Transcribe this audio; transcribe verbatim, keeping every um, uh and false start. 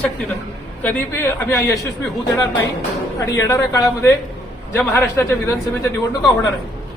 शक्तीनं कधी बी आम्ही यशस्वी होऊ देणार नाही. आणि येणाऱ्या काळामध्ये ज्या महाराष्ट्राच्या विधानसभेच्या निवडणुका होणार आहेत.